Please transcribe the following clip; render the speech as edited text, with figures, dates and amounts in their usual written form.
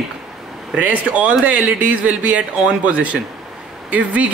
Rest all the LEDs will be at on position. If we